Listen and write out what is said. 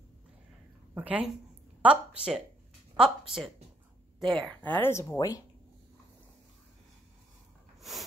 Okay? Up, sit. Up, sit. There. That is a boy.